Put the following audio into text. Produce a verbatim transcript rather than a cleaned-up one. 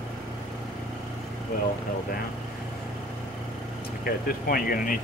Well held down. Okay, at this point you're gonna need